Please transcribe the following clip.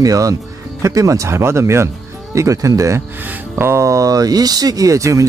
햇빛만 잘 받으면 익을 텐데, 이 시기에 지금.